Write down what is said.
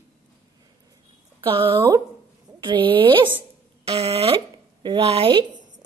Count, trace and write.